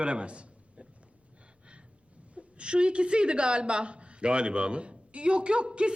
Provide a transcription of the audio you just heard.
Göremez. Şu ikisiydi galiba. Galiba mı? Yok yok, kesin.